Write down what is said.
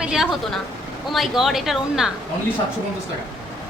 দেওয়া হতো না। ও মাই গড, এটার ওড়না। অনলি 750 টাকা।